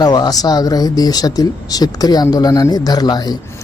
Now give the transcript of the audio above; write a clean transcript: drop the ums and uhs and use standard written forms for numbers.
असा आग्रह देशातील शेतकरी आंदोलनाने धरला आहे.